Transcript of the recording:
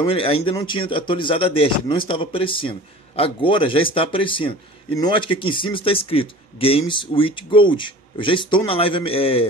Ainda não tinha atualizado a dash, não estava aparecendo. Agora já está aparecendo. E note que aqui em cima está escrito Games with Gold. Eu já estou na live.